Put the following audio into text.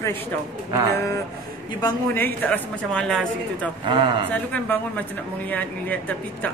Fresh tau. Bila you bangun eh, you tak rasa macam malas gitu tau. Selalu kan bangun macam nak melihat-ngelihat, tapi tak.